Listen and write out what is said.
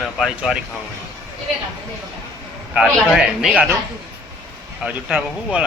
પાછી ચોરી ખાવાની. ખાધું તો હે નહીં ખાધું? હવે જુઠ્ઠા હું વાળા.